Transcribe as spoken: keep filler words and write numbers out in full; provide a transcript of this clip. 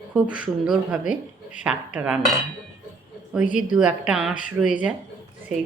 খুব সুন্দরভাবে শাকটা রান্না হয়। ওই যে দু একটা আঁশ রয়ে যায়, সেই।